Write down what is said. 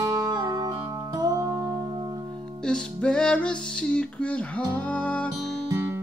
This very secret heart.